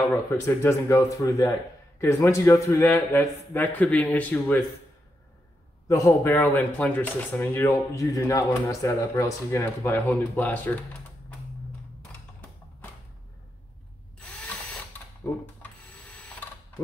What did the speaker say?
Real quick so it doesn't go through that, because once you go through that, that could be an issue with the whole barrel and plunger system, and you do not want to mess that up, or else you're gonna have to buy a whole new blaster. Oop.